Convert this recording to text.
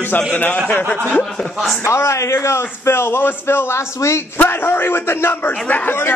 Something out here. All right, here goes Phil. What was Phil last week? Brad, hurry with the numbers, faster.